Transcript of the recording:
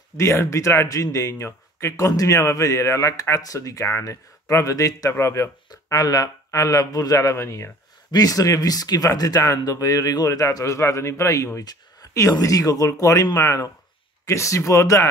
di arbitraggio indegno che continuiamo a vedere alla cazzo di cane, proprio detta proprio alla brutale maniera. Visto che vi schifate tanto per il rigore dato a Zlatan Ibrahimovic, io vi dico col cuore in mano che si può dare.